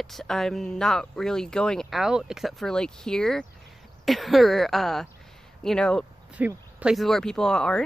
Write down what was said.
I'm not really going out except for like here or, you know, places where people aren't.